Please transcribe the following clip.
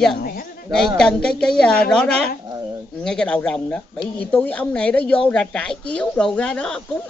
Ngay chân cái đó đó, ngay cái đầu rồng đó. Bởi vì tôi ông này đó vô là trải chiếu đồ ra đó cúng.